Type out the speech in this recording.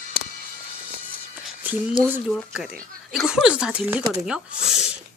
뒷모습 요렇게 돼요. 이거 소리도 다 들리거든요.